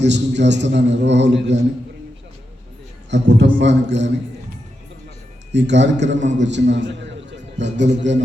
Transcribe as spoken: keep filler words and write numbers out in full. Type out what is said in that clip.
తీసుకుని చేస్తున్న నిర్వాహకులకు కానీ, ఆ కుటుంబానికి కానీ, ఈ కార్యక్రమానికి వచ్చిన పెద్దలకు కానీ.